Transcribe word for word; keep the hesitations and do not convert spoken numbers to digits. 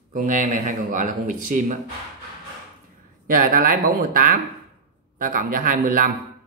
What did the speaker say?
Con ngang này hay còn gọi là con vịt sim á. Giờ ta lấy bốn mươi tám ta cộng cho hai mươi lăm.